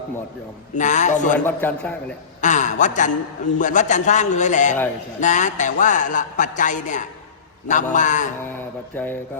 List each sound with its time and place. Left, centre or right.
0.8 s a man's voice: left
1.5 s a man's voice: centre
2.4 s a man's voice: left
8.9 s a man's voice: centre